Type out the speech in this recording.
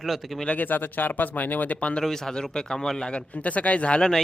होतं की मी लगेच आता 4-5 महिन्यामध्ये 15-20 हजार रुपये कमवायला लागेल, पण तसं काही झालं नाही.